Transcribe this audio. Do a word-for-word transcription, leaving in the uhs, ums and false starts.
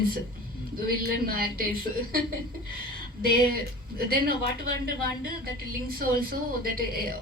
Villain actors. They then what want want that links also that. Uh,